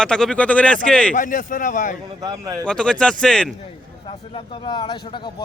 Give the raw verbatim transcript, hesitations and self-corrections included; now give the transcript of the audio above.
পাতাকপি কত করে আজকে? ভাই নিচ্ছে না ভাই। কত করে চাচ্ছেন? চাচ্ছিলাম তো আমরা আড়াইশো টাকা।